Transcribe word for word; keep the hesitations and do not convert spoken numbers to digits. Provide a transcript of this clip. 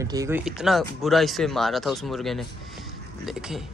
ठीक हुई। इतना बुरा इसे मारा था उस मुर्गे ने, देखें।